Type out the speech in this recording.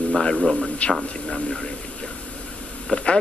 In my room and chanting Nam Myoho Renge Kyo. But